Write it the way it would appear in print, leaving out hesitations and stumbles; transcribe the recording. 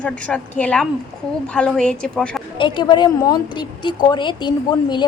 প্রসাদ খেলাম, খুব ভালো হয়েছে প্রসাদ। একেবারে মন তৃপ্তি করে তিন বোন মিলে।